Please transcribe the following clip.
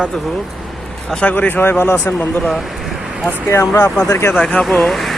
আশা করি সবাই ভালো আছেন বন্ধুরা। আজকে আমরা আপনাদেরকে দেখাবো।